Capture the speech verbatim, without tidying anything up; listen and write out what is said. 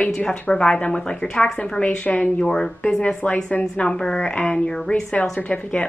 You do have to provide them with like your tax information, your business license number, and your resale certificate.